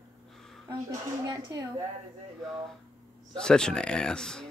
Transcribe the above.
Oh, good thing you got two. Such an ass.